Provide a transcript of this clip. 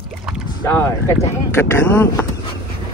Trời, cá trắng. Cá trắng.